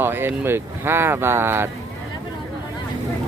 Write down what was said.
เอ็นหมึก 5 บาท